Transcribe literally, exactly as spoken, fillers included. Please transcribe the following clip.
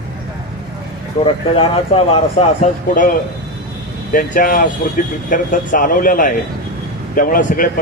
तो रक्तदानाचा वारसा असाच पुढं त्यांच्या स्मृतीप्रित्यर्थ चालवलेला आहे. त्यामुळे सगळे.